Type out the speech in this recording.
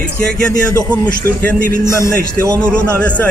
Kendine dokunmuştur, kendi bilmem ne işte onuruna vesaire.